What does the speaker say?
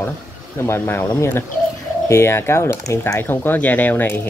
Lắm, nó mền màu lắm nha nè. Thì cá lục hiện tại không có dây đeo này.